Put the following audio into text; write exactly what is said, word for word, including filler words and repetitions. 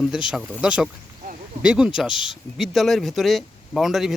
বন্ধুদের স্বাগত। দর্শক, বেগুন চাষ বিদ্যালয়ের ভেতরে বাউন্ডারি।